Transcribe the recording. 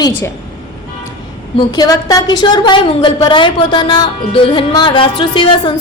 છે. મુખ્ય વક્તા કિશોરભાઈ મુંગલપરાએ પોતાના ઉદ્બોધનમાં રાષ્ટ્રસેવા.